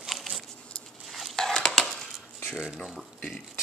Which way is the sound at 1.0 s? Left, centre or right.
Centre.